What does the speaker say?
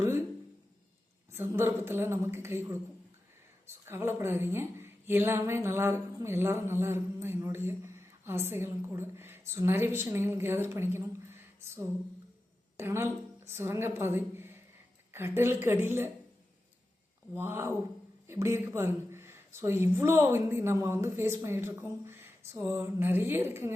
சந்தர்ப்பத்தில் நமக்கு கை கொடுக்கும். ஸோ கவலைப்படாதீங்க, எல்லாமே நல்லா இருக்கணும், எல்லாரும் நல்லா இருக்கணும் தான் என்னுடைய ஆசைகளும் கூட. ஸோ நிறைய விஷயம் நீங்களும் கேதர் பண்ணிக்கணும். ஸோ டனல், சுரங்கப்பாதை, கடலுக்கு அடியில், வாவ் எப்படி இருக்குது பாருங்கள். ஸோ இவ்வளோ வந்து நம்ம வந்து ஃபேஸ் பண்ணிகிட்ருக்கோம். ஸோ நிறைய இருக்குங்க.